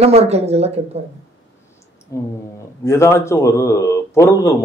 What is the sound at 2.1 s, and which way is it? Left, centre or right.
A man's voice, centre.